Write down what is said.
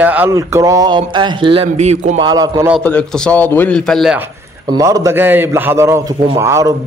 الكرام، أهلا بيكم على قناة الاقتصاد والفلاح. النهارده جايب لحضراتكم عرض.